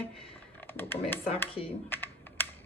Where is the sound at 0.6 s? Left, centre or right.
Centre.